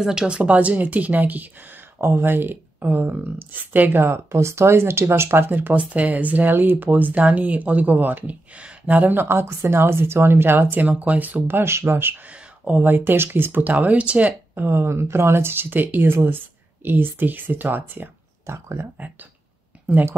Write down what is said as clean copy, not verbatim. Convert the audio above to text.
Znači, oslobađanje tih nekih stega postoji, znači vaš partner postaje zreliji, pouzdaniji, odgovorniji. Naravno, ako se nalazite u onim relacijama koje su baš, baš teško isputavajuće, pronaći ćete izlaz iz tih situacija. Tako da, eto. Neko